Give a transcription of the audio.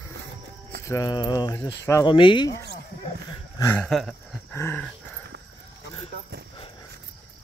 So just follow me.